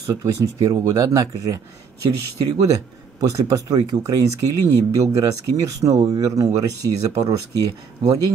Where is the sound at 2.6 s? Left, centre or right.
Right.